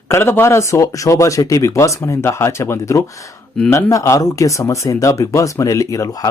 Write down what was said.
ಕಳೆದ ವಾರ Shobha Shetty big boss ಮನೆಯಿಂದ ಆಚೆ ಬಂದಿದ್ರು. ನನ್ನ ಆರೋಗ್ಯ ಸಮಸ್ಯೆಯಿಂದ ಬಿಗ್ ಬಾಸ್ ಮನೆಯಲ್ಲಿ ಇರಲು.